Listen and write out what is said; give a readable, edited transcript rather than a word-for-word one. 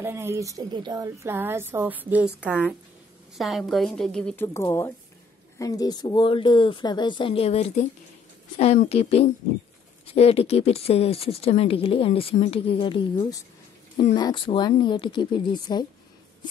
And I used to get all flowers of this kind. So I am going to give it to God. And these old flowers and everything. So I am keeping. So you have to keep it systematically and symmetrically you have to use. In max 1 you have to keep it this side.